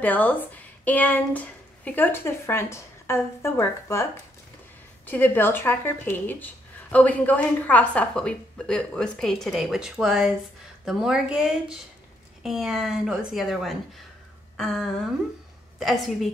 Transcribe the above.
Bills, and if we go to the front of the workbook, to the BillTracker page, oh, we can go ahead and cross off what was paid today, which was the mortgage, and what was the other one? The SUV